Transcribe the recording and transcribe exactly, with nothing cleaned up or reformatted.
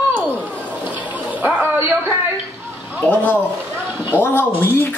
Uh-oh, you okay? All her, all her wig?